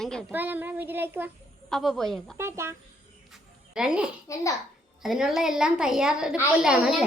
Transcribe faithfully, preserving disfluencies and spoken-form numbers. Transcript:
കേട്ടോ. അപ്പോൾ നമ്മളെ വീട്ടിലേക്ക് വാ. അപ്പോൾ പോയേക്കാം. ടാറ്റാ. തന്നെ. എന്തോ? അതിനുള്ള എല്ലാം തയ്യാറെടുപ്പിലാണ്.